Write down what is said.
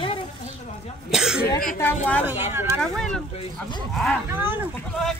Es que está aguado. Está bueno.